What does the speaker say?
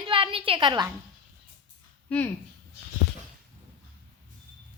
વાર નીચે કરવાની.